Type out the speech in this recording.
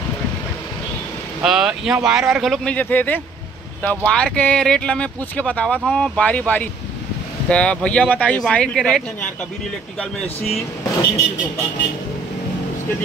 यहाँ wire wire घलोक मिल जाथे दे। तो वायर के रेट ला मैं पूछ के बतावत हूँ बारी बारी। तो भैया बताइए वायर के रेट। यार, कबीर इलेक्ट्रिकल में एसी भी फिट होता है, उसके लिए।